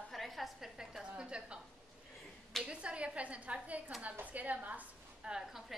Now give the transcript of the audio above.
Parejasperfectas.com. Me gustaría presentarte con la búsqueda más.